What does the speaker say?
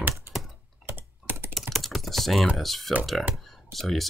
It's the same as filter. So you